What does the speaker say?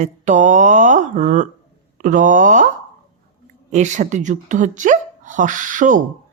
ত র এর সাথে যুক্ত হচ্ছে হর্ষ।